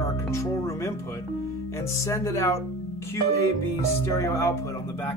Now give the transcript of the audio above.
Our control room input and send it out QAB stereo output on the back.